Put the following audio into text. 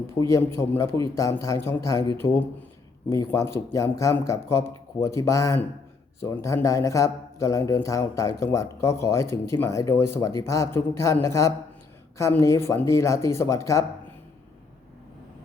ผู้เยี่ยมชมและผู้ติดตามทางช่องทาง YouTube มีความสุขยามค่ำกับครอบครัวที่บ้าน ส่วนท่านใดนะครับกำลังเดินทางออกต่างจังหวัดก็ขอให้ถึงที่หมายโดยสวัสดิภาพทุกๆท่านนะครับ ค่ำนี้ฝันดีราตรีสวัสดิ์ครับ